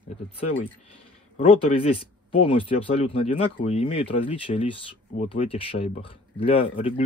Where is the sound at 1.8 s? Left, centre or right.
Centre.